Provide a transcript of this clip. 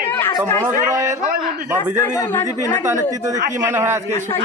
তো মনোজ রায়ের বা বিজেপি নেতা নেতৃত্ব কি মনে হয় আজকে?